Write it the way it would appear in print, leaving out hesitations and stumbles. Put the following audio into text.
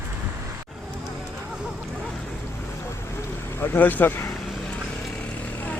Arkadaşlar.